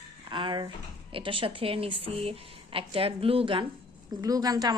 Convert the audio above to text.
আর এটার সাথে নিছি একটা গ্লু গান। গ্লু গানটা।